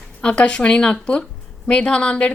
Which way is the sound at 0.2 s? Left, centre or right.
Left.